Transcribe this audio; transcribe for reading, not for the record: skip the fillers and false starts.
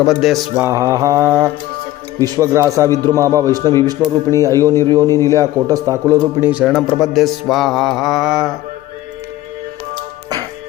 ಪ್ರಪದ್ಯೆ ಸ್ವಾಹಾ. ವಿಶ್ವಗ್ರಾಸ ವಿದ್ರುಮಾಭ ವೈಷ್ಣವಿ ವಿಷ್ಣುರೂಪಿಣಿ ಅಯೋ ನಿರ್ಯೋನಿ ನಿಲಯ ಕೋಟಸ್ಥಾಕುಲ ರೂಪಿಣಿ ಶರಣಂ ಪ್ರಪದ್ಯೆ ಸ್ವಾಹಾ.